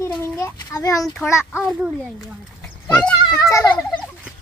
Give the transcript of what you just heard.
रहेंगे। अभी हम थोड़ा और दूर जाएंगे वहाँ तक। अच्छा। तो चलो।